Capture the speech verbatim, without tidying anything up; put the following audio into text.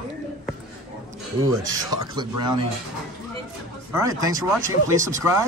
Ooh, a chocolate brownie. All right, thanks for watching. Please subscribe.